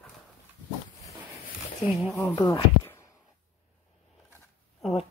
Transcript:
Doing it all black. I like.